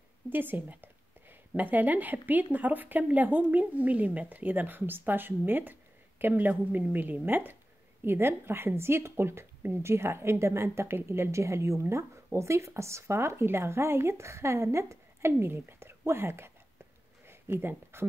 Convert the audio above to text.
ديسيمتر. مثلا حبيت نعرف كم له من مليمتر، إذا 15 متر كم له من مليمتر؟ إذا راح نزيد، قلت من جهة عندما أنتقل إلى الجهة اليمنى أضيف أصفار إلى غاية خانة المليمتر وهكذا. إذا.